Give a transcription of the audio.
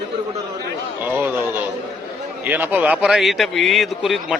ಹೌದೌದೌದು. ಏನಪ್ಪ ವ್ಯಾಪಾರ ಈ ಟೈಪ್ ಈ ಕುರಿ.